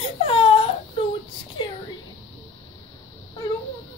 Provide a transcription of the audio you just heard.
Ah, no, it's scary. I don't want.